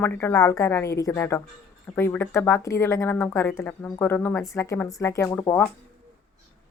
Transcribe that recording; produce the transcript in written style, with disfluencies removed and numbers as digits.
വേണ്ടിയിട്ടുള്ള ആൾക്കാരാണ് ഇരിക്കുന്നത് കേട്ടോ. അപ്പോൾ ഇവിടുത്തെ ബാക്കി രീതികൾ എങ്ങനെയാണെന്ന് നമുക്കറിയത്തില്ല. അപ്പോൾ നമുക്ക് ഓരോന്നും മനസ്സിലാക്കി മനസ്സിലാക്കി അങ്ങോട്ട് പോകാം.